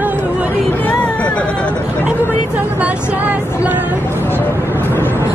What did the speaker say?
What do you know? Everybody talk about Shazla.